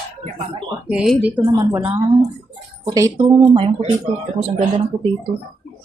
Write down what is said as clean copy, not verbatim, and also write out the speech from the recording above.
Okay, dito naman walang potato. Mayroong potato. Tapos ang ganda ng potato.